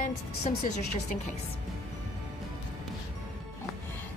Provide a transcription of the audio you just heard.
And some scissors just in case.